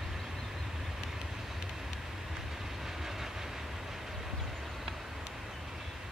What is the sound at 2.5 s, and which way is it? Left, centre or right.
Train, centre.